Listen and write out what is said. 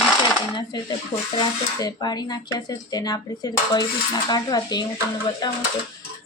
છે તેના છે તે ફોતરા છે તે પાડી નાખ્યા છે. તેને આપણે છે કઈ રીતના કાઢવા તે હું તમને બતાવું છું.